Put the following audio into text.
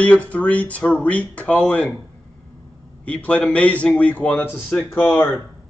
3 of 3, Tarik Cohen. He played amazing week 1. That's a sick card.